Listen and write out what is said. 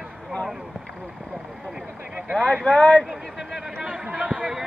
Graj, graj!